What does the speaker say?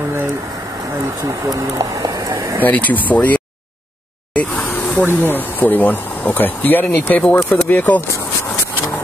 8 9241. 9248? 41. 41. Okay. You got any paperwork for the vehicle?